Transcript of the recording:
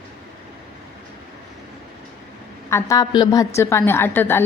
आता आपलं भातचं पाणी आटत आलं.